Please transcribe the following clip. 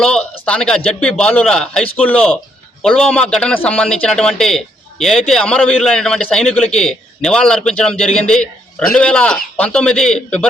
స్థానిక జడ్పీ బాలుర హై స్కూల్లో పుల్వామా ఘటనకు సంబంధించినటువంటి ఏదైతే అమరవీరులైనటువంటి సైనికులకి నివాళులర్పించడం జరిగింది. 2019 ఫిబ్రవరి.